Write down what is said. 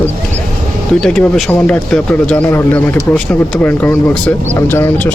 দুইটা কীভাবে সমান রাখতে আপনারা জানার হলে আমাকে প্রশ্ন করতে পারেন কমেন্ট বক্সে, আমি জানানোর চেষ্টা।